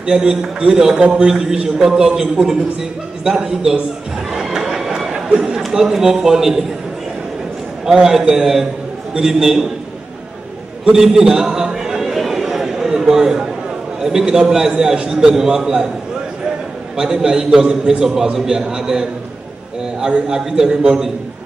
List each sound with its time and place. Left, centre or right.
0.0 s a man's voice: centre
4.3 s a sound: centre
5.7 s a man's voice: centre
7.8 s a man's voice: centre
10.9 s a sound: centre
14.0 s a man's voice: centre
16.9 s a man's voice: centre